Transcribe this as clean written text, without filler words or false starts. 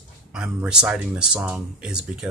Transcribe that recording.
I'm reciting this song is because